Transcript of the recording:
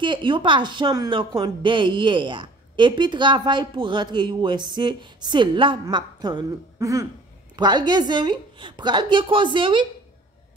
Yo pa janm nan kont dèyè a. Epi travay pou rantre USA, se la map tann ou. Pral gen zen wi, pral gen koze wi.